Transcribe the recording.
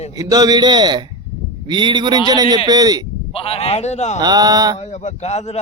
ఇద్దో వీడే, వీడి గురించే నేను చెప్పేది. ఆ. కాదురా.